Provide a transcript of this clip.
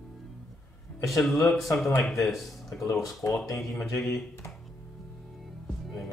It should look something like this, like a little skull thingy majiggy.